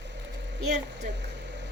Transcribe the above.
Yırttık.